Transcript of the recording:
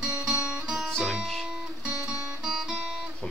5.